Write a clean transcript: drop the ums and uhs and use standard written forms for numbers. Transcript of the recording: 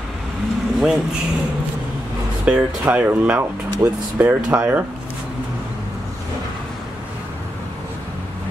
Winch, spare tire mount with spare tire.